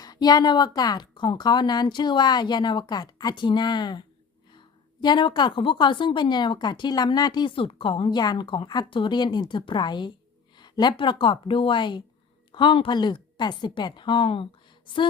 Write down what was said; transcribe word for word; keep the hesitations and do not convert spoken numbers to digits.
ยานอวกาศของเขานั้นชื่อว่ายานอวกาศอาทีนา ยานอวกาศของพวกเขาซึ่งเป็นยานอวกาศที่ล้ำหน้าที่สุดของยานของ Arcturian Enterprise และประกอบด้วย ห้องผลึก แปดสิบแปด ห้อง ซึ่ง